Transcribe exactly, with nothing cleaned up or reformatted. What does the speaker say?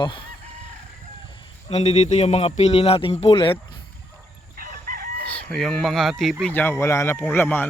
Nandito yung mga pili nating pulet. So, yung mga tipi dyan, wala na pong laman.